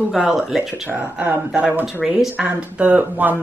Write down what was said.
Girl literature that I want to read, and the one